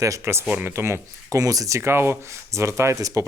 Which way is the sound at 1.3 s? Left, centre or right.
Right.